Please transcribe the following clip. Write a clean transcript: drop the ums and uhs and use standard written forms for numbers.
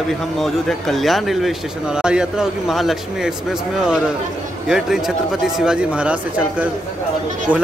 अभी हम मौजूद है कल्याण रेलवे स्टेशन और हमारी यात्रा होगी महालक्ष्मी एक्सप्रेस में और यह ट्रेन छत्रपति शिवाजी महाराज से चलकर।